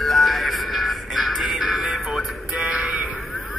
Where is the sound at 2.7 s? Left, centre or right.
Centre.